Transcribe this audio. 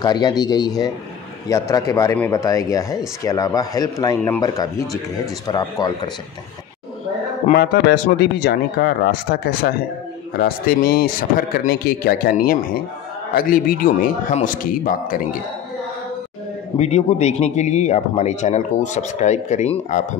जानकारियाँ दी गई है, यात्रा के बारे में बताया गया है। इसके अलावा हेल्पलाइन नंबर का भी जिक्र है जिस पर आप कॉल कर सकते हैं। माता वैष्णो देवी जाने का रास्ता कैसा है, रास्ते में सफ़र करने के क्या क्या नियम हैं, अगली वीडियो में हम उसकी बात करेंगे। वीडियो को देखने के लिए आप हमारे चैनल को सब्सक्राइब करें। आप।